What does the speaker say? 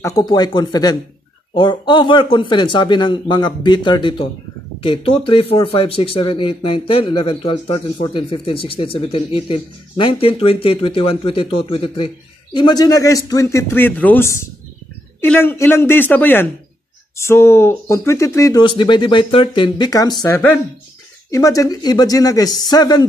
Ako po ay confident or overconfident, sabi ng mga bitter dito. Okay, 2, 3, 4, 5, 6, 7, 8, 9, 10, 11, 12, 13, 14, 15, 16, 17, 18, 19, 20, 21, 22, 23. Imagine na guys, 23 draws. Ilang days na ba yan? So, kung 23 draws divided by 13 becomes 7. Imagine na guys, 7.